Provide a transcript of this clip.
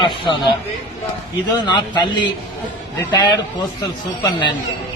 మహారాష్ట్రలో. ఇది నా తల్లి, retired postal superintendent.